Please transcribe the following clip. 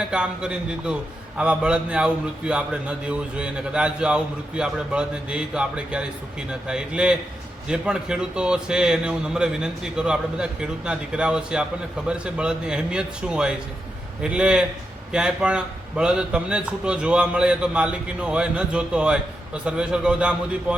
કામ કરીને દીધું. આવા બળદને આવું મૃત્યુ આપણે ન દેવું જોઈએ અને કદાચ જો આવું મૃત્યુ આપણે બળદને દઈએ તો આપણે ક્યારેય સુખી ન થાય. એટલે જે પણ ખેડૂતો છે એને હું નમ્ર વિનંતી કરું, આપણે બધા ખેડૂતના દીકરાઓ છે, આપણને ખબર છે બળદની અહેમિયત શું હોય છે. એટલે ક્યાંય પણ બળદ તમને છૂટો જોવા મળે તો માલિકીનો હોય, ન જોતો હોય તો સર્વેશ્વર ગૌધામ સુધી પહોંચ.